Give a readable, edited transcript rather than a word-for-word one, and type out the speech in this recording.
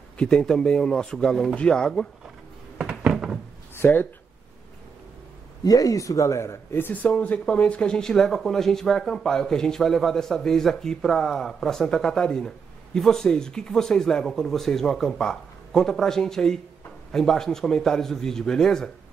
Que tem também o nosso galão de água, certo? E é isso, galera. Esses são os equipamentos que a gente leva quando a gente vai acampar. É o que a gente vai levar dessa vez aqui pra Santa Catarina. E vocês, o que que vocês levam quando vocês vão acampar? Conta pra gente aí embaixo nos comentários do vídeo, beleza?